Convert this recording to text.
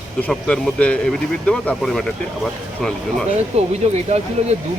2 সপ্তাহের মধ্যে এফিডেভিট দেবো, তারপরে ম্যাটারটি আবার শুনানির জন্য আসবে। আপনাদের তো অভিযোগ এটাও ছিল যে।